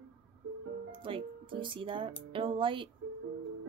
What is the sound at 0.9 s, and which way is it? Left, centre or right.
Speech, centre.